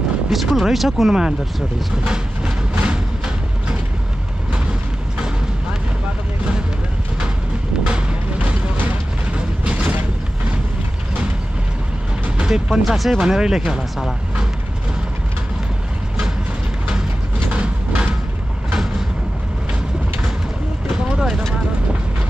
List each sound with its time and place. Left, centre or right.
0.3 s speech: centre
2.0 s train: right
7.8 s music: right
8.4 s music: right
9.7 s mechanisms: right
12.4 s speech: centre
12.8 s speech: centre
13.2 s speech: centre
17.5 s a sound: right
20.9 s vehicle: centre